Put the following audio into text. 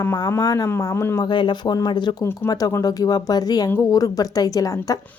ನಮ್ಮ ಮಾಮ, ನಮ್ಮ ಮಾಮನ ಮಗ ಎಲ್ಲ ಫೋನ್ ಮಾಡಿದ್ರು, ಕುಂಕುಮ ತೊಗೊಂಡೋಗಿವ ಬರ್ರಿ, ಹೆಂಗೂ ಊರಿಗೆ ಬರ್ತಾ ಇದೆಯಲ್ಲ ಅಂತ.